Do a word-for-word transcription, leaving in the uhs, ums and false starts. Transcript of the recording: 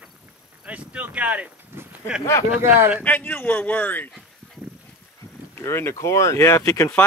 I still got it. You still got it. And you were worried. You're in the corn. Yeah, if you can find.